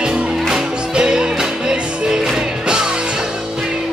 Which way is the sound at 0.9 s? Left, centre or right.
Right.